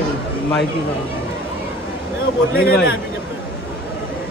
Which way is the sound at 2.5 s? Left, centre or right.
Left.